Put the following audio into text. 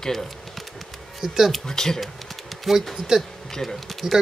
ける。1点。受ける。もう1点。受ける。2回。